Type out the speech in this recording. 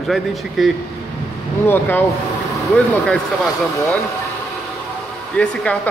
Já identifiquei um local, dois locais que está vazando óleo. E esse carro está